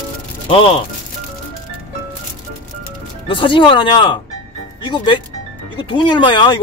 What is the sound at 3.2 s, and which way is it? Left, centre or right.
Speech, left.